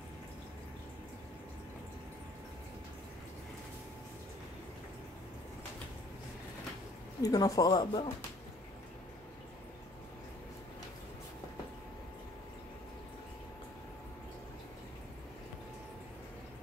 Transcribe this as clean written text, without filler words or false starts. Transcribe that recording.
You're gonna fall out though.